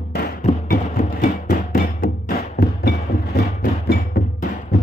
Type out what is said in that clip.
(no speech)